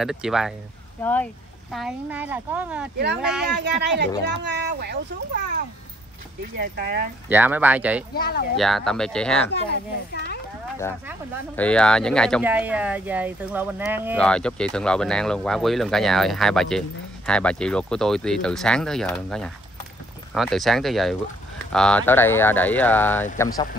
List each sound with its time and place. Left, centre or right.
0.0 s speech: centre
3.5 s a child's voice: right
7.2 s speech: centre
8.1 s speech: left
8.5 s speech: centre
9.5 s speech: left
11.5 s speech: centre
14.2 s speech: centre